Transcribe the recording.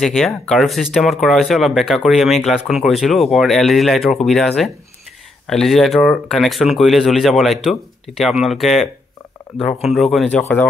সেয়া কাৰ্ভ ছিষ্টেমত কৰা হৈছে, অলপ বেকা কৰি আমি গ্লাছখন কৰিছিলোঁ। ওপৰত LED লাইটৰ সুবিধা আছে। LED লাইটৰ কানেকশ্যন কৰিলে জ্বলি যাব লাইটটো, তেতিয়া আপোনালোকে ধৰক সুন্দৰকৈ নিজক সজাব।